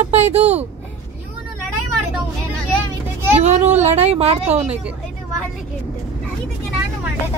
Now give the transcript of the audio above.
ಇದು ಇವನು ಲಡಾಯಿ ಮಾಡ್ತವನಿಗೆ. ಇದಕ್ಕೆ ನಾನು.